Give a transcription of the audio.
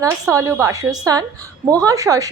স্থল ও বাসস্থান মহাশ্মশান।